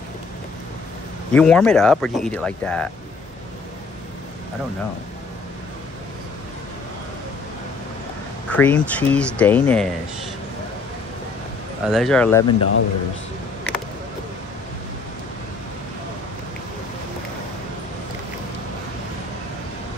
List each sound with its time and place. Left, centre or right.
1.3 s speech: centre
8.5 s speech: centre
11.8 s speech: centre
12.4 s a man's voice: left